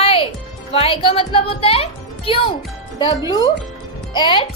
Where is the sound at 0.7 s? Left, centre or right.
Left.